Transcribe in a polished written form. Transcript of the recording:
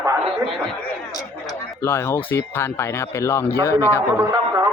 160ผ่านไปนะครับ เป็นร่องเยอะนะครับผม